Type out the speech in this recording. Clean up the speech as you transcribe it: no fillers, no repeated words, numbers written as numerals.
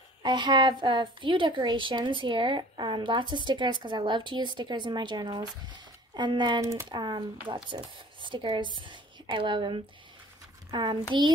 I have a few decorations here, lots of stickers because I love to use stickers in my journals, and then lots of stickers. I love them. These